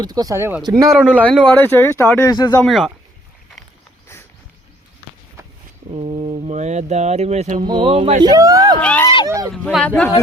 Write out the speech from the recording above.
గుర్తుకొస్తే అదే వాడు. చిన్న రెండు లైన్లు వాడేసి స్టార్ట్ చేసేద్దాం ఇక. ఓ మాయదారి మైసమ్మో.